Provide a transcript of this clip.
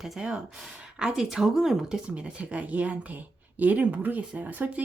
같아서요. 아직 적응을 못했습니다. 제가 얘한테. 얘를 모르겠어요. 솔직히.